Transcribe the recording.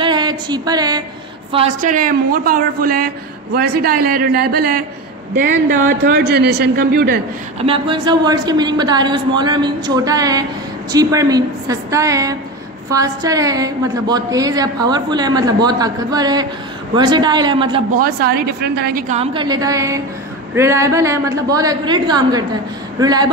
है, चीपर है, फास्टर है, मोर पावरफुल है, वर्सेटाइल है, रिलायबल है than the third generation computer. अब मैं आपको इन सब वर्ड्स के मीनिंग बता रही हूँ। स्मॉलर मीन छोटा है, चीपर मीन सस्ता है, फास्टर है मतलब बहुत तेज़ है, पावरफुल है मतलब बहुत ताकतवर है, वर्सेटाइल है मतलब बहुत सारी डिफरेंट तरह के काम कर लेता है, रिलायबल है मतलब बहुत एक्यूरेट काम करता है, रिलायबल।